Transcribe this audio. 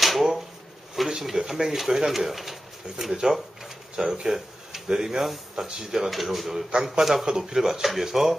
그리고 돌리시면 돼요. 360도 회전돼요. 회전되죠? 자, 이렇게 내리면 딱 지지대가 내려오죠. 땅바닥과 높이를 맞추기 위해서.